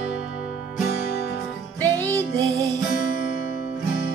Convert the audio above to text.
Baby.